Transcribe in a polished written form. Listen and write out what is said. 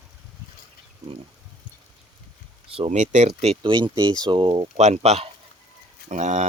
So, May 30, 20, so kuan pa. Mga